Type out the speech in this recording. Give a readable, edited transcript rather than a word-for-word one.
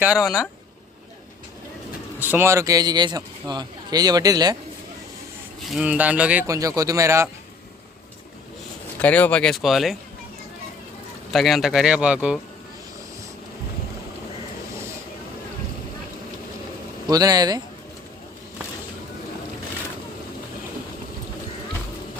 కారం అన్న సుమారు కేజీకి వేసాం. కేజీ పట్టిదిలే. దాంట్లోకి కొంచెం కొత్తిమీర, కరివేపాకు వేసుకోవాలి. తగినంత కరివేపాకు, పుదీనా ఇది.